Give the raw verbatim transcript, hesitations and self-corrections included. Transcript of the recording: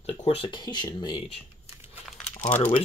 The Coruscation Mage. Otter.